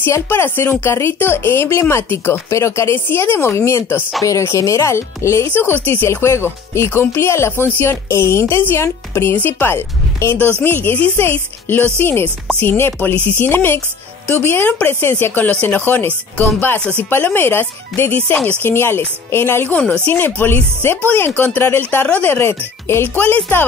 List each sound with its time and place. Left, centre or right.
0.0 s speech: left
5.5 s speech: left
19.7 s speech: centre